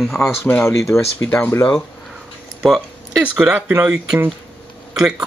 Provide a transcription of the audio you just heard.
Ask me and I'll leave the recipe down below. But it's a good app, you know, you can click.